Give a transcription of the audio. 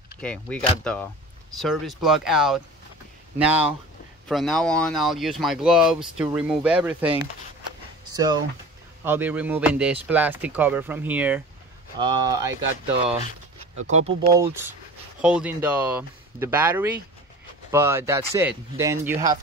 Okay, we got the service plug out. Now, from now on, I'll use my gloves to remove everything. So I'll be removing this plastic cover from here. I got a couple bolts holding the battery, but that's it. Then you have